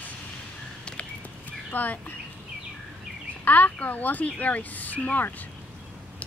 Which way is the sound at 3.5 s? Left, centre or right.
Left.